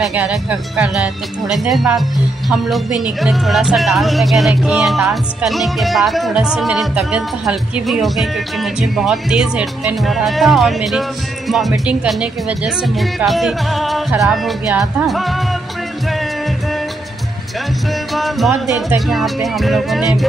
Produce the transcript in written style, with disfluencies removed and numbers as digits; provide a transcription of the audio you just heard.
वगैरह कर रहे थे। थोड़ी देर बाद हम लोग भी निकले, थोड़ा सा डांस वगैरह किए। डांस करने के बाद थोड़ा सा मेरी तबीयत हल्की भी हो गई, क्योंकि मुझे बहुत तेज़ हेड पेन हो रहा था और मेरी वॉमिटिंग करने की वजह से मूड काफ़ी ख़राब हो गया था। बहुत देर तक यहाँ पे हम लोगों ने।